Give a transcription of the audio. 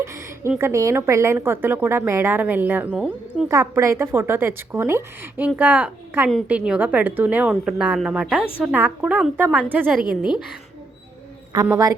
ఇంకా నేను పెళ్ళైన కొత్తలో కూడా మేడారం వెళ్ళాము. ఇంకా అప్పుడైతే ఫోటో తెచ్చుకొని ఇంకా కంటిన్యూగా పెడుతూనే ఉంటున్నా అన్నమాట. సో నాకు కూడా అంత మంచిగా జరిగింది. అమ్మవారి.